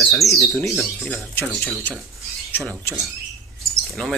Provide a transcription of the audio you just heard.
Salir de tu nido. Mira, chala, chala, chala, chala, chala. Que no me